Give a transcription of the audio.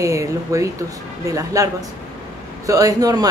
Los huevitos de las larvas. Eso es normal.